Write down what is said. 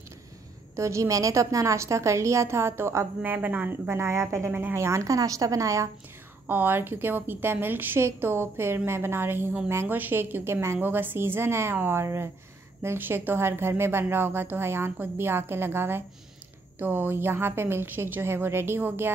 तो जी मैंने तो अपना नाश्ता कर लिया था, तो अब मैं बनाया, पहले मैंने हयान का नाश्ता बनाया और क्योंकि वो पीता है मिल्क शेक तो फिर मैं बना रही हूँ मैंगो शेक, क्योंकि मैंगो का सीज़न है और मिल्क शेक तो हर घर में बन रहा होगा। तो हयान खुद भी आके लगा हुआ है। तो यहाँ पे मिल्क शेक जो है वो रेडी हो गया।